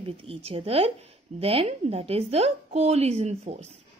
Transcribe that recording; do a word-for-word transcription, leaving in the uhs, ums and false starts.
With each other, then that is the collision force.